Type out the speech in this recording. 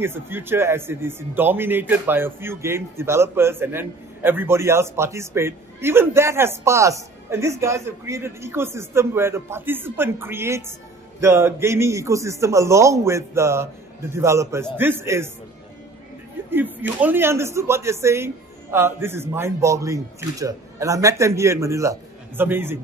Is the future as it is dominated by a few game developers and then everybody else participate. Even that has passed. And these guys have created an ecosystem where the participant creates the gaming ecosystem along with the developers. This is, if you only understood what they're saying, this is mind-boggling future. And I met them here in Manila. It's amazing.